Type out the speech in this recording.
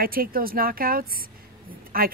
I take those knockouts, I